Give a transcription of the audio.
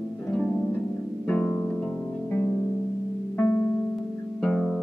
(no speech)